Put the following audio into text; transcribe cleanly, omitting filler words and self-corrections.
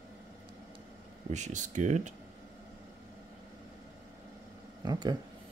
which is good. Okay.